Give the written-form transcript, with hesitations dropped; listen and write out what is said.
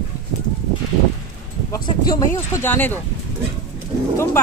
Boxer क्यों भाई, उसको जाने दो तुम।